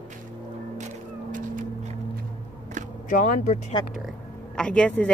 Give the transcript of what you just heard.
John Protector. I guess his